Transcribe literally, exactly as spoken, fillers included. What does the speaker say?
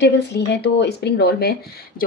Vegetables ली हैं तो spring roll में जो।